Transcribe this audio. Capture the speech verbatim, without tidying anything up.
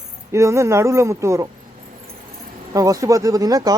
இது வந்து நடுவில் முத்து வரும். நான் ஃபஸ்ட்டு பார்த்தது பார்த்தீங்கன்னா.